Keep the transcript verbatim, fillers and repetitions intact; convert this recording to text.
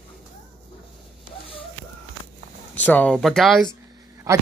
So, but guys, I